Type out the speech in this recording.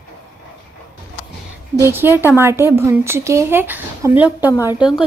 देखिए टमाटर भुन चुके हैं। हम लोग टमाटरों को।